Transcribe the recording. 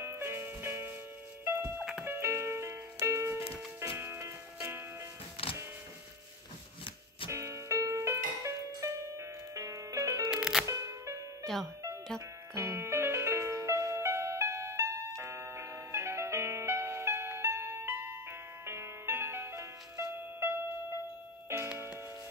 Trời đất ơi.